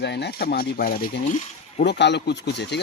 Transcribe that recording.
যায় না, একটা মাদি পায়রা দেখে নিন, পুরো কালো কুচকুচে, ঠিক আছে।